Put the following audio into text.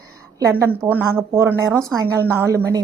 London நாங்கள் போகிற நேரம் சாயங்காலம் 4 மணி.